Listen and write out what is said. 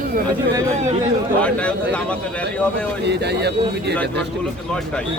9টায় হচ্ছে জামাতের র্যালি হবে, ওই 9টায়।